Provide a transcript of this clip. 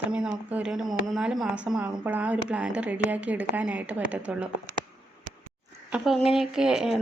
നമുക്ക് ഒരു 3-4 മാസമാകുമ്പോൾ ആ ഒരു പ്ലാന്റ് റെഡിയാക്കി എടുക്കാനായിട്ട് പറ്റത്തുള്ളൂ. അപ്പോൾ അങ്ങനെയൊക്കെ.